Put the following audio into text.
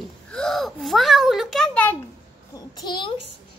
Wow, look at that things.